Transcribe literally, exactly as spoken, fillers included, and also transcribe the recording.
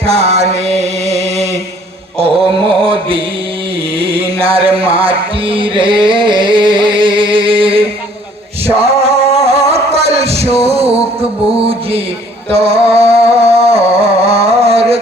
খানে ও মদিনার মাটি রে, সকল সুখ বুঝি তোর।